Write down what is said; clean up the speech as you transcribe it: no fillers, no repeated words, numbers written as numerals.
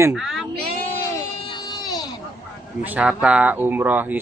Amin. Wisata umroh.